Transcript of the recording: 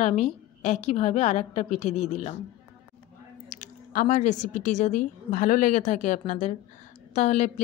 আমি একইভাবে আর একটা পিঠে দিয়ে দিলাম। আমার রেসিপিটি যদি ভালো লেগে থাকে আপনাদের, তাহলে।